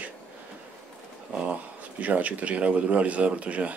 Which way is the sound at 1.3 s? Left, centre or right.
Right.